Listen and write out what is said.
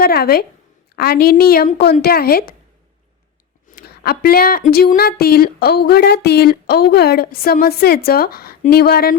करावे आणि नियम कोणते आहेत? आपल्या जीवनातील अवघडातील अवघड समस्येचं निवारण.